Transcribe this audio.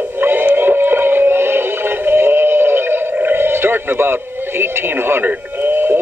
Starting about 1800,